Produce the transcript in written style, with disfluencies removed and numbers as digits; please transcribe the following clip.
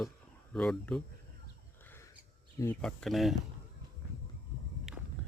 Road. ఈ పక్కనే.